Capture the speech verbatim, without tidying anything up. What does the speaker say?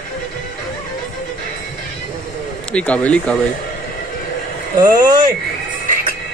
ई का भइल, ई का भइल? ओए।